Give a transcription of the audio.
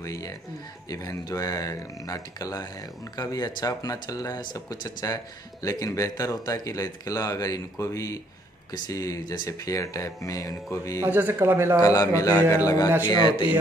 हुई है। इवन जो है नाट्य कला है उनका भी अच्छा अपना चल रहा है, सब कुछ अच्छा है। लेकिन बेहतर होता है कि ललित कला अगर इनको भी किसी जैसे फेयर टाइप में उनको भी जैसे कला मेला अगर लगाती है तो।